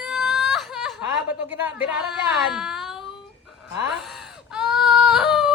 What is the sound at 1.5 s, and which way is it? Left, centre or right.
A woman's voice, centre.